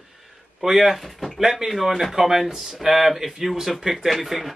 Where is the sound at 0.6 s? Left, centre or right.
Centre.